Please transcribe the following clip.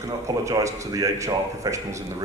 Can I apologise to the HR professionals in the room?